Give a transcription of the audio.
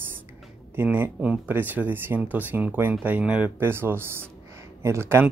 Tiene un precio de 159 pesos. El canto.